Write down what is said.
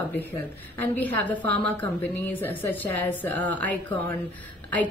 Public health. And we have the pharma companies such as Icon,